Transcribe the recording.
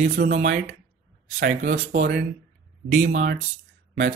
Leflunomide, cyclosporin, DMARDs,